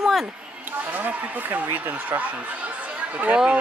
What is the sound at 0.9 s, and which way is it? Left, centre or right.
Speech, right.